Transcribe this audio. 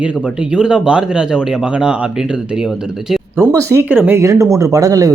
ஈர்க்கப்பட்டு இவர் தான் பாரதி ராஜாவுடைய மகனா அப்படின்றது தெரிய வந்துருந்துச்சு. ரொம்ப சீக்கிரமே 2-3 படங்களில்.